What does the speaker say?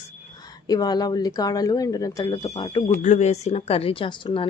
ఇవాళ ఉల్లికాడలు ఎండునెత్తళ్ళతో పాటు గుడ్లు వేసిన కర్రీ చేస్తున్నాను.